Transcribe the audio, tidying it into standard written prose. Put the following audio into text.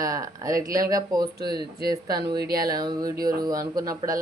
రెగ్యులర్గా పోస్ట్ చేస్తాను వీడియోలు అనుకున్నప్పుడల్లా.